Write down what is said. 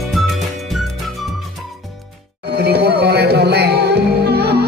Pun toleh-toleh.